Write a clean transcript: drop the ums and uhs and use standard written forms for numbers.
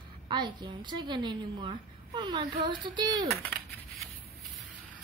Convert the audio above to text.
I can't take it anymore. What am I supposed to do?